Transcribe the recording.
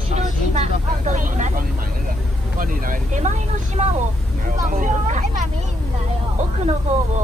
白島と言います。手前の島を奥の方を。